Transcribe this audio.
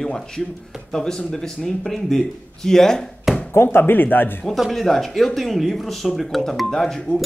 Um ativo, talvez você não devesse nem empreender, que é contabilidade. Contabilidade. Eu tenho um livro sobre contabilidade, o